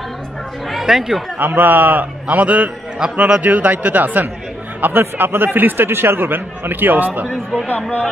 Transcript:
Thank you. আপনারা যেহেতু দায়িত্বতে আছেন, আপনাদের ফিলিংসটা একটু শেয়ার করবেন, মানে কি অবস্থা? বলতে আমরা।